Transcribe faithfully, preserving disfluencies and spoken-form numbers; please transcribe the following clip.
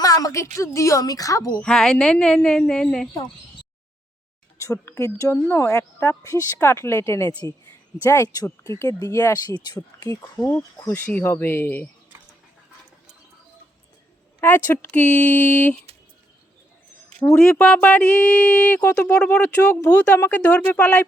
মা, আমাকে একটু দিও, আমি খাবো। হ্যাঁ, নে নে নে নে নে। ছুটকির জন্য একটা ফিশ কাটলেট এনেছি, যাই ছুটকিকে দিয়ে আসি, ছুটকি খুব খুশি হবে। হ্যাঁ ছুটকি, উরে বাবারি, কত বড় বড় চোখ, ভূত আমাকে ধরবে, পালাই।